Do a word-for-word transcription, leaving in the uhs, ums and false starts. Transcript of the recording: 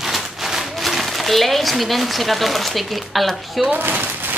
Lay's μηδέν τοις εκατό προσθήκη αλατιού.